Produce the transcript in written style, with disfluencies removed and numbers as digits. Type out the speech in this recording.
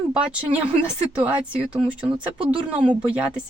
Баченням на ситуацію, тому що, ну, це по-дурному боятися.